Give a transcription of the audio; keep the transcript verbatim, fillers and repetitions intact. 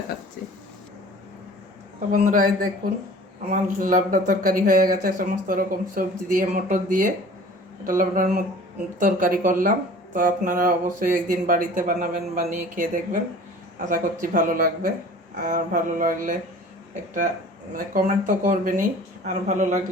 দেখাচ্ছি। তো বন্ধুরা, এই দেখুন আমার লাবড়া তরকারি হয়ে গেছে, সমস্ত রকম সবজি দিয়ে, মটর দিয়ে এটা লাবড়ার তরকারি করলাম। তো আপনারা অবশ্যই একদিন বাড়িতে বানাবেন, বানিয়ে খেয়ে দেখবেন, আশা করছি ভালো লাগবে। আর ভালো লাগলে একটা মানে কমেন্ট তো করবেনই, আর ভালো লাগলে।